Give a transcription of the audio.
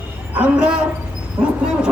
আমরা মুসলিম।